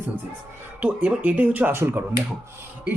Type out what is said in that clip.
Celsius. তো এবার এটাই হচ্ছে আসল কারণ। দেখো, এই